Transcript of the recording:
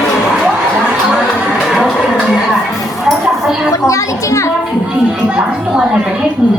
โลกเลยค่ะเพราะจากประชากร ยาวจริงๆอะ มากถึง 40 ล้านตัวในประเทศนิว